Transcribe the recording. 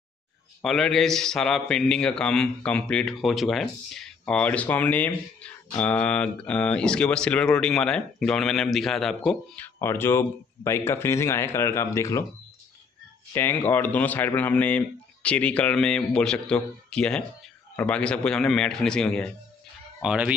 Alright guys, सारा painting का काम कंप्लीट हो चुका है और इसको हमने इसके ऊपर सिल्वर कोटिंग मारा है जो हमने मैंने दिखाया था आपको। और जो बाइक का फिनिशिंग आया है कलर का आप देख लो, टैंक और दोनों साइड पर हमने चेरी कलर में बोल सकते हो किया है और बाकी सब कुछ हमने मैट फिनिशिंग हो गया है। और अभी।